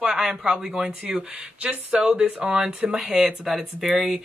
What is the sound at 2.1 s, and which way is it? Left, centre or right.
Speech, right.